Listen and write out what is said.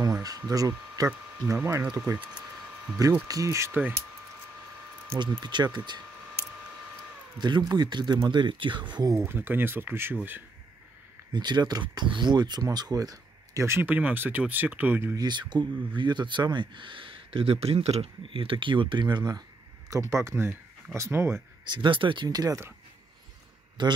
Даже вот так нормально такой. Брелки, считай. Можно печатать. Да любые 3D модели. Тихо. Фух, наконец-то отключилось. Вентилятор воет, с ума сходит. Я вообще не понимаю, кстати, вот все, кто есть в этот самый 3D принтер и такие вот примерно компактные основы, всегда ставьте вентилятор. Даже